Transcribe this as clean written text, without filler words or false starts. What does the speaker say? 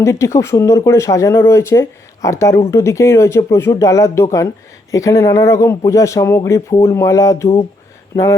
মন্দিরটি খুব সুন্দর করে সাজানো রয়েছে, আর তার উল্টো দিকেই রয়েছে প্রচুর ডালার দোকান। এখানে নানা রকম পূজার সামগ্রী, ফুল, মালা, ধূপ, নানা।